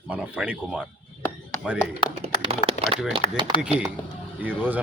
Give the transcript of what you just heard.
మన ఫణికుమార్. మరి అటువంటి వ్యక్తికి ఈ రోజు.